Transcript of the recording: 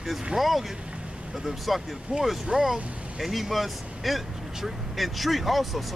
Is wrong, the poor is wrong, and he must entreat also. So.